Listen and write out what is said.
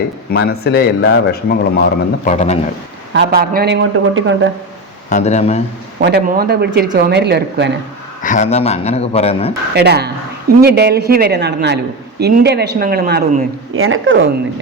മനസ്സിലെ എല്ലാ വിഷമങ്ങളും മാറുമെന്ന് പഠനങ്ങൾ. ആ പറഞ്ഞവനെ ഇങ്ങോട്ട് കൂട്ടിക്കൊണ്ട്. അതിനമ്മ? ഓന്റെ മോന്ത പിടിച്ചിട്ട് ചോമരിലൊരുക്കുവാനാ. അതാമ്മ അങ്ങനൊക്കെ പറയുന്നത്? എടാ, ഇനി ഡൽഹി വരെ നടന്നാലും ഇന്റെ വിഷമങ്ങൾ മാറുമെന്ന് എനക്ക് തോന്നുന്നില്ല.